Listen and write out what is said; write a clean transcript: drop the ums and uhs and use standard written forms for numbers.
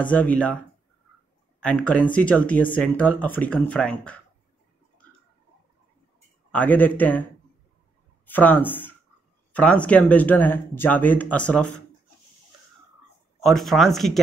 Brazzaville and currency चलती है central African Frank. आगे देखते हैं फ्रांस। फ्रांस के एम्बेसडर हैं जावेद अशरफ और फ्रांस की।